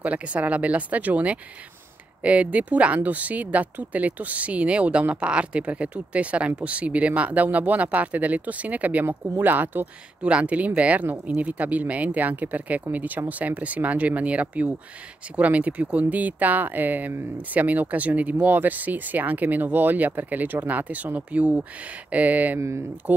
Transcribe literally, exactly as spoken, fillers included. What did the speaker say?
Quella che sarà la bella stagione, eh, depurandosi da tutte le tossine, o da una parte, perché tutte sarà impossibile, ma da una buona parte delle tossine che abbiamo accumulato durante l'inverno, inevitabilmente, anche perché, come diciamo sempre, si mangia in maniera più sicuramente più condita, ehm, si ha meno occasione di muoversi, si ha anche meno voglia perché le giornate sono più ehm,